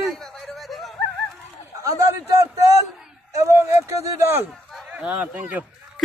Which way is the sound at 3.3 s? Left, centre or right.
Right.